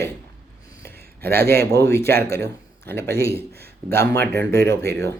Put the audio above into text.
રાજાએ બહુ વિચાર કર્યો અને પછી ગામમાં ઢંઢેરો ફેરવ્યો.